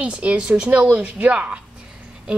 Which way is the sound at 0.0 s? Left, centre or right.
Right.